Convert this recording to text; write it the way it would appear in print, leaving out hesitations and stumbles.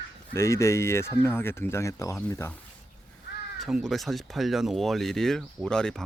메이데이에 선명하게 등장했다고 합니다. 1948년 5월 1일 오라리.